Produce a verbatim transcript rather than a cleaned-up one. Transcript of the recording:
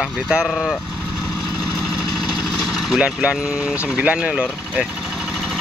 Blitar bulan-bulan sembilan ya, lur. Eh.